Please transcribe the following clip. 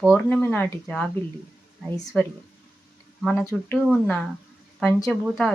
పౌర్ణమి నాటి జాబిల్లి ఐశ్వర్యం. మన చుట్టూ ఉన్న పంచభూత.